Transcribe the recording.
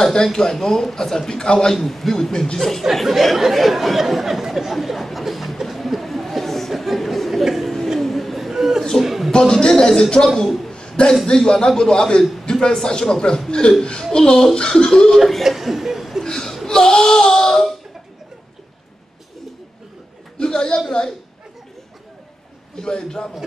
I thank you. I know as I pick hour, you be with me in Jesus' name. So, but the day there is a trouble, that is the day you are not going to have a different section of prayer. Oh Lord. Lord. You can hear me, right? You are a drama.